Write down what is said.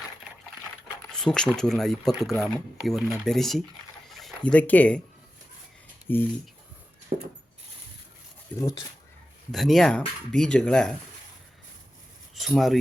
ಸೂಕ್ಷ್ಮ ಚೂರ್ಣ 20 ಗ್ರಾಮ್ ಇವನ್ನು ಬೆರೆಸಿ ಇದಕ್ಕೆ ಈ ಧನಿಯಾ ಬೀಜಗಳ ಸುಮಾರು.